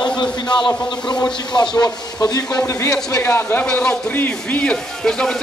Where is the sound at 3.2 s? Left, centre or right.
Left.